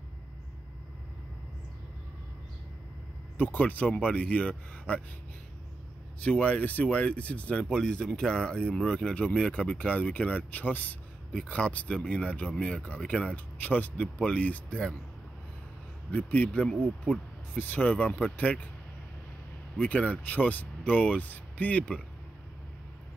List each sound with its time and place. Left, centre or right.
3.3 s speech: left
6.2 s speech: centre
16.1 s speech: left
16.8 s speech: centre
17.6 s speech: left
19.8 s speech: centre